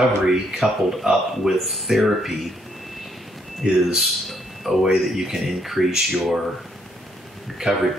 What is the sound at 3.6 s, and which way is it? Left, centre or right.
Speech, centre.